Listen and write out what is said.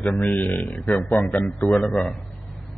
จะมีเครื่องป้องกันตัวแล้วก็